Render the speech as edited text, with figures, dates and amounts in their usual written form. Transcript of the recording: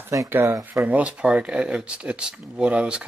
I think for the most part, it's what I was